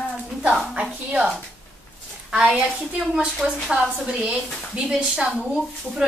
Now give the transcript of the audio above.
Então, aqui, ó. Aí aqui tem algumas coisas que falavam sobre ele. Bieber está nu, o